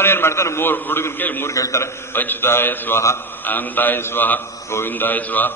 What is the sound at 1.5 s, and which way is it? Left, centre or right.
Speech, left.